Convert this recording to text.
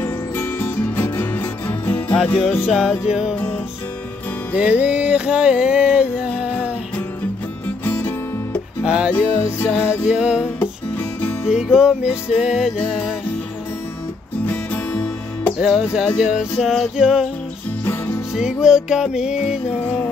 Adiós, adiós, te dije a ella. Adiós, adiós, digo mi estrella. Adiós, adiós, adiós, sigo el camino.